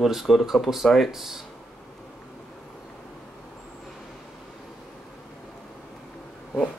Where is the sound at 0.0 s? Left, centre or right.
Centre.